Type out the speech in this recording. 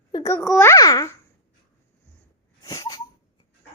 Kukuha.